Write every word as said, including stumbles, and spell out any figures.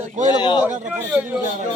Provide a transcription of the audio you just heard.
கோயில.